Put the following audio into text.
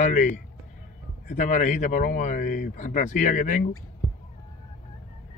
Esta parejita paloma de fantasía que tengo.